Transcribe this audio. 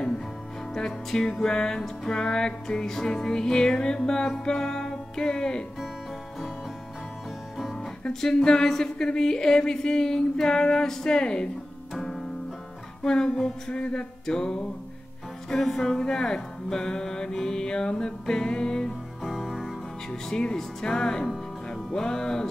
That 2 grand's practically sitting here in my pocket. And tonight it's gonna be everything that I said. When I walk through that door, it's gonna throw that money on the bed. She'll see this time I was.